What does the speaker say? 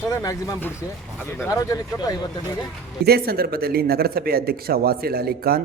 Maximum ಬಿಡಿಸಿ, ಸಾರ್ವಜನಿಕರು 50 ಅಡಿಗೆ. ಇದೇ ಸಂದರ್ಭದಲ್ಲಿ ನಗರಸಭೆ ಅಧ್ಯಕ್ಷ ವಾಸಿಲ್ ಅಲಿ ಖಾನ್.